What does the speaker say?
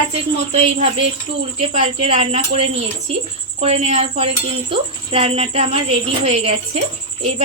পাঁচেক মতো এইভাবে একটু উল্টে পাল্টে রান্না করে নিয়েছি। করে নেওয়ার পরে কিন্তু রান্নাটা আমার রেডি হয়ে গেছে। এইবার।